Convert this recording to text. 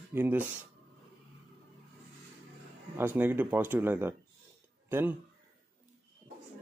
in this as negative positive like that. Then.